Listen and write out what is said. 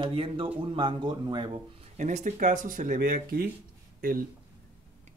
Añadiendo un mango nuevo. En este caso se le ve aquí el